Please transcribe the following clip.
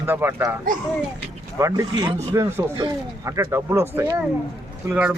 కింద పడ్డా బండికి ఇన్సూరెన్స్ వస్తుంది, అంటే డబ్బులు వస్తాయి. పిల్లగాడు.